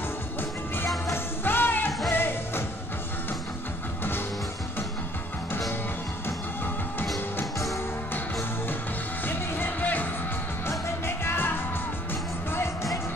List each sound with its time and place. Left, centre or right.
0.8 s music: left
1.4 s music: left
9.2 s music: left